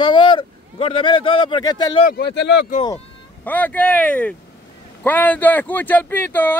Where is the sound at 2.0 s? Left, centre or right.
Left.